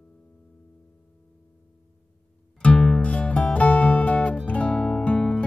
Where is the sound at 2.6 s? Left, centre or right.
Left.